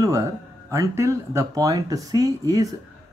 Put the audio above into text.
Silver until the point C is.